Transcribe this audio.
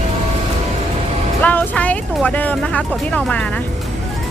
เราใช้ตั๋วเดิมนะคะ ตั๋วที่เรามานะ